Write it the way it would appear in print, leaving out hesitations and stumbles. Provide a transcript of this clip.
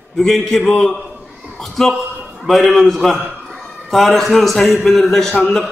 بۈگۈنكى بۇ قۇتلۇق بايرىمىمىزغا تارىخنىڭ سەھىپىلىرىدە شانلىق.